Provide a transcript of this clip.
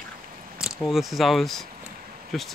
All this is ours. Just